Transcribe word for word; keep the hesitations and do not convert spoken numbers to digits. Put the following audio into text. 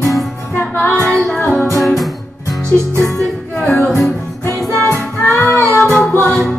Not my lover. She's just a girl who claims that I am the one.